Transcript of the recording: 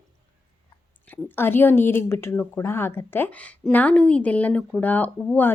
ಹರಿಯೋ ನೀರಿಗೆ ಬಿಟ್ರೂ ಕೂಡ ಆಗುತ್ತೆ. ನಾನು ಇದೆಲ್ಲನೂ ಕೂಡ ಹೂವು.